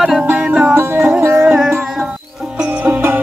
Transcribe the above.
बिना।